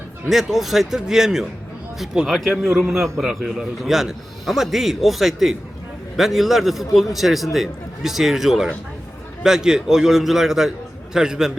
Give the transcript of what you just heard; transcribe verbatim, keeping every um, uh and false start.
Net offside'dır diyemiyor. Futbol Hakem yorumuna bırakıyorlar o zaman. Yani ama değil, offside değil. Ben yıllardır futbolun içerisindeyim bir seyirci olarak. Belki o yorumcular kadar tecrübem.